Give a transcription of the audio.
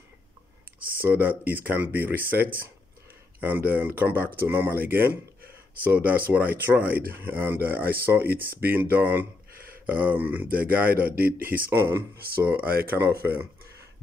so that it can be reset and then come back to normal again. So that's what I tried, and I saw it's being done. The guy that did his own, so I kind of